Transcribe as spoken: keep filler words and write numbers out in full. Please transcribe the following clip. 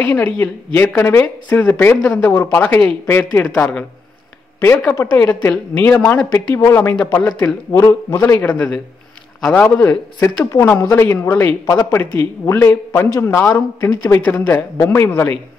படகின் அடியில் ஏற்கனவே சிறிது பெயர்ந்திருந்த ஒரு பலகையை பெயர்த்து எடுத்தார்கள். பெயர்க்கப்பட்ட இடத்தில் நீளமான பெட்டி போல் அமைந்த பள்ளத்தில் ஒரு முதலை கிடந்தது. அதாவது செத்துப்போன முதலையின் உடலை பதப்படுத்தி உள்ளே பஞ்சும் நாரும் திணித்து வைத்திருந்த பொம்மை முதலை.